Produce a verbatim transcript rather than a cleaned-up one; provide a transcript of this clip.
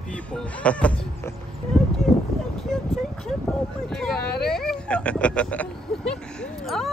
People. I can't, I can't take it. Oh my You got her?